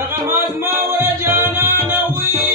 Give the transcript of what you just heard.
دغه ما زما وره جانانه وي.